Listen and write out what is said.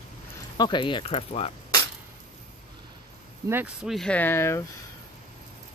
Okay, yeah, Creflop. Next we have